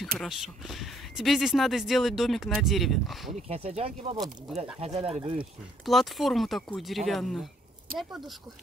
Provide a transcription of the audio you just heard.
Хорошо. Тебе здесь надо сделать домик на дереве. Onu keseceksin ki baba tezeleri büyüsün. Платформу такую деревянную. Дай подушку.